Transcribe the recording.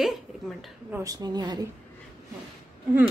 एक मिनट, रोशनी नहीं आ रही।